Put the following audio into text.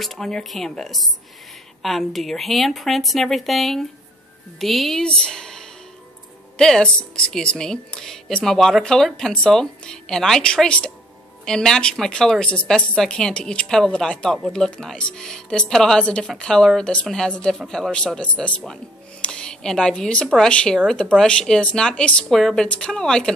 On your canvas. Do your handprints and everything. This, excuse me, is my watercolored pencil, and I traced and matched my colors as best as I can to each petal that I thought would look nice. This petal has a different color, this one has a different color, so does this one. And I've used a brush here. The brush is not a square, but it's kind of like an